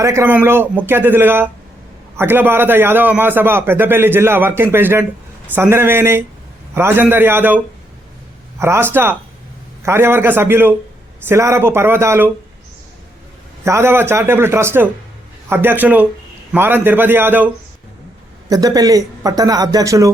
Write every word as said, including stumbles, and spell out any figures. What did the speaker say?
కార్యక్రమంలో ముఖ్య అతిథులుగా అఖిల భారత యాదవ మహాసభ పెద్దపల్లి జిల్లా వర్కింగ్ ప్రెసిడెంట్ సందనవేణి రాజేందర్ యాదవ్, రాష్ట్ర కార్యవర్గ సభ్యులు శిలారపు పర్వతాలు, యాదవ చారిటబుల్ ట్రస్ట్ అధ్యక్షులు మారం తిరుపతి యాదవ్, పెద్దపల్లి పట్టణ అధ్యక్షులు.